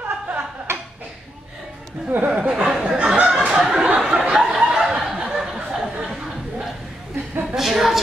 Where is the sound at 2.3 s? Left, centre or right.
Right.